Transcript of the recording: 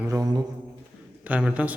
Olunub. Təmirdən.